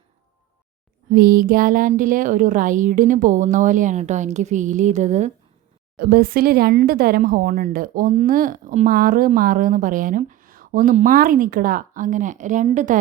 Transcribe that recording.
വീഗാലാൻഡിലെ ഒരു റൈഡിന് പോകുന്ന പോലെയാണ് കേട്ടോ എനിക്ക് ഫീൽ ചെയ്തത്. ബസ്സിൽ രണ്ട് തരം ഹോണുണ്ട്. ഒന്ന് മാറ് മാറ് എന്ന് പറയാനും ഒന്ന് മാറി നിൽക്കടാ, അങ്ങനെ രണ്ട്.